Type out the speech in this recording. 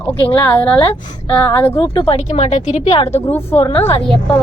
ஓகேங்களா? அதனால் அந்த குரூப் 2 படிக்க மாட்டேன். திருப்பி அடுத்த குரூப் 4னால் அது எப்போ